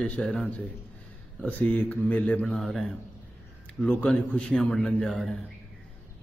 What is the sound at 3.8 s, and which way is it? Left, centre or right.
Speech, left.